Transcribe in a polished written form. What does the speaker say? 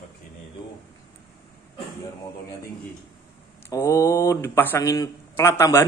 Begini itu biar motornya tinggi. Oh, dipasangin plat tambahan.